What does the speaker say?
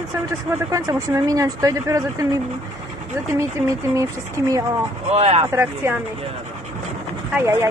Cały czas chyba do końca musimy minąć tutaj dopiero za tymi wszystkimi atrakcjami. Ajajaj.